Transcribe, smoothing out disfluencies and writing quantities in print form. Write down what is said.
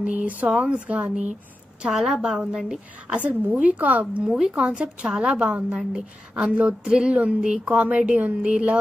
Songs కానీ చాలా బాగుందండి. అసలు మూవీ కాన్సెప్ట్ చాలా బాగుందండి. అందులో థ్రిల్ ఉంది, కామెడీ ఉంది, లవ్.